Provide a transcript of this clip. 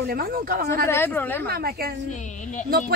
Problemas nunca van a dejar de existir, problemas. Mamá, es que no.